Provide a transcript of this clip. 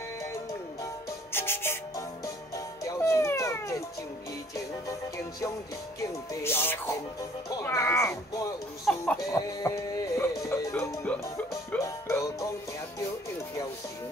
雕神造节上义情，经商入境地下骗，看人心肝有事变。无讲听著应雕神。